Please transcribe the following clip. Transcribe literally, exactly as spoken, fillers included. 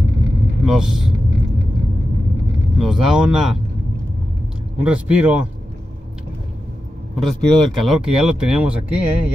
Nos, nos da una, un respiro, un respiro del calor que ya lo teníamos aquí, ¿eh?